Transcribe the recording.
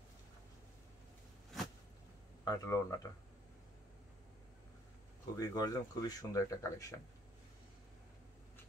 আর এটা হলো ওড়নাটা, খুবই গর্জিয়াস, খুবই সুন্দর একটা কালেকশন।